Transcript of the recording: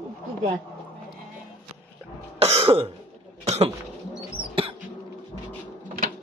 Kita.